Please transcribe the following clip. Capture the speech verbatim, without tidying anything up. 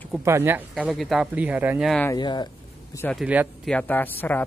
Cukup banyak kalau kita peliharanya ya, bisa dilihat di atas seratus.